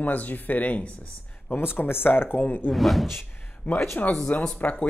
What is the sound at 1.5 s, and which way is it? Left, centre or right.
Speech, left.